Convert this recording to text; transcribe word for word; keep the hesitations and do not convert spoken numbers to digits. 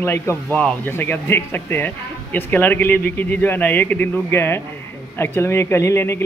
Like अ वाव। जैसा कि आप देख सकते हैं इस कलर के लिए विकी जी जो है ना एक दिन रुक गए हैं। एक्चुअल में ये कल ही लेने के।